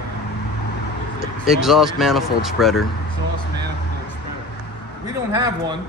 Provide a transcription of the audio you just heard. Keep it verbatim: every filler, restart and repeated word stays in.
Exhaust manifold spreader. Exhaust manifold spreader. We don't have one.